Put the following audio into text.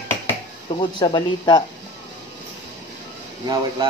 Tungod sa balita. Nga way.